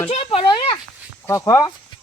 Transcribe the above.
છે પડો યા. ખો ખો.